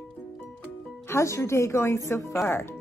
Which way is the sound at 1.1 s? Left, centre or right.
Left.